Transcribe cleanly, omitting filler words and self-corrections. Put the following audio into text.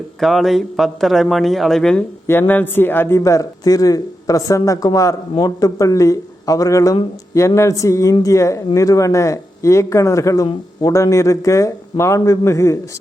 காலை 10:30 மணி அளவில் NLC அதிபர் திரு பிரசன்னகுமார் மோட்டுப்பள்ளி அவர்களும் NLC இந்திய நிறுவன இயக்குநர்களும் உடனிருக்க மாண்புமிகு.